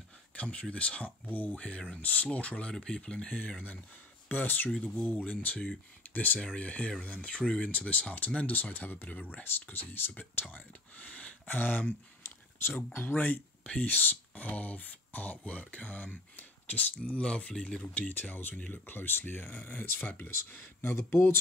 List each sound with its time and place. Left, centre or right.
0.3 s speech: left
1.3 s speech: left
2.7 s speech: centre
4.3 s speech: left
10.5 s speech: left
11.4 s speech: left
17.9 s speech: left